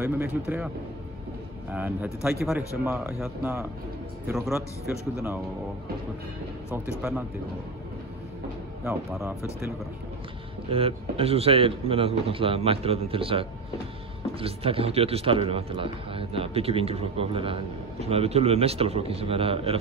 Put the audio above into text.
Með miklum trega. En þetta er tækifæri sem að hérna, fyrir okkur öll, fjölskylduna og okkur þótti spennandi og já, bara full tilhlökkunar. Eins og þú segir, meina, þú ert náttúrulega mættur þarna til þess að taka þátt í öllu starfinu væntanlega, að hérna, byggja upp yngri flokka og fleira, en svona ef við tölum um meistaraflokkinn sem er að